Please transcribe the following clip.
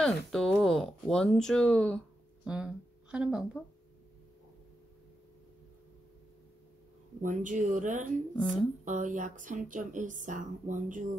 또 원주 하는 방법? 원주율은 약 3.14, 원주.